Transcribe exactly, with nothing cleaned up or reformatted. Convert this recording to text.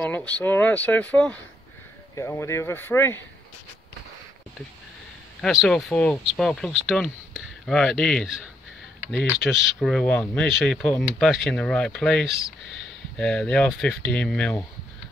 One looks alright so far. Get on with the other three. That's all four spark plugs done. Right, these these just screw on. Make sure you put them back in the right place. Uh, they are fifteen mil.